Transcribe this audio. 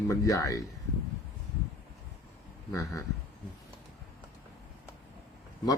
มันใหญ่ นะฮะ น็อต